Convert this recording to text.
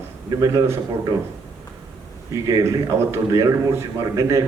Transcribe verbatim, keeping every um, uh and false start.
ನಿಮ್ಮೆಲ್ಲರ ಸಪೋರ್ಟು ಹೀಗೆ ಇರಲಿ. ಅವತ್ತೊಂದು ಎರಡು ಮೂರು ಸಿನಿಮಾ ನಿನ್ನೆ.